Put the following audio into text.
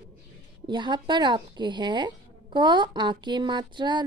यहाँ पर आपके है क आ के मात्रा।